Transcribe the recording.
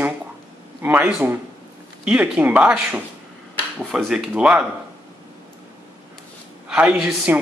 Mais 1. E aqui embaixo, vou fazer aqui do lado, raiz de 5.